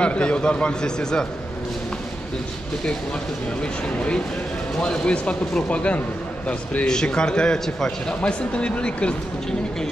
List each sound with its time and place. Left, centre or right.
0.0 s a man's voice: left
3.6 s a man's voice: left
6.9 s a man's voice: centre
8.2 s a man's voice: left